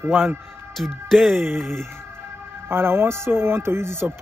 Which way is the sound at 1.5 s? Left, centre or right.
Right.